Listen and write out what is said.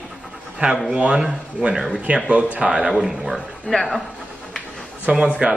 Have one winner. We can't both tie. That wouldn't work. No. Someone's got